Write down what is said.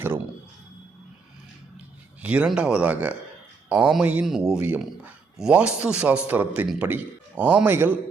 தரும். இரண்டாவதாக ஆமையின் ஓவியம். வாஸ்து சாஸ்திரத்தின்படி ஆமைகள்